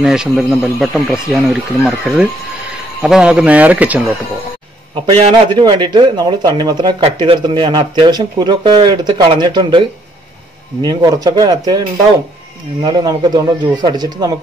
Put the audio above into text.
ശേഷം വരുന്ന bell button press ചെയ്യാൻ ഒരിക്കലും മറക്കരുത്. അപ്പോൾ നമുക്ക് നേരെ കിച്ചണിലോട്ട് പോകാം. അപ്പോൾ ഞാൻ അതിന് വേണ്ടിയിട്ട് നമ്മൾ തണ്ണിമത്തനെ കട്ട് ചെയ്തെടുത്തിട്ടുണ്ട്. ഞാൻ അത്യാവശ്യം കുരുവൊക്കെ എടുത്ത് കളഞ്ഞിട്ടുണ്ട്. ഇനിയും കുറച്ചൊക്കെ അത്യാവശ്യം ഉണ്ടാവും. എന്നാലും നമുക്ക് ഇതുകൊണ്ട് ജ്യൂസ് അടിച്ചിട്ട് നമുക്ക്